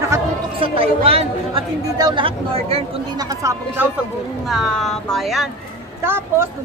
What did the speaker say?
Nakatutok sa Taiwan at hindi daw lahat northern kundi nakasabog daw sa buong bayan. Tapos,